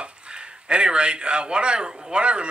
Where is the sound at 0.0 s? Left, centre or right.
Right.